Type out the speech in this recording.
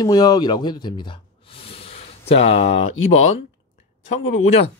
무역이라고 해도 됩니다. 자, 2번 1905년.